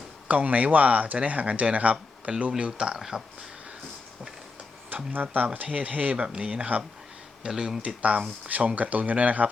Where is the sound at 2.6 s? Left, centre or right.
Right.